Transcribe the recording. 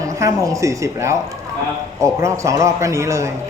5:40แล้ว อบรอบสองรอบก็หนีเลย